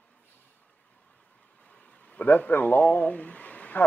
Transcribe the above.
But that's been a long time.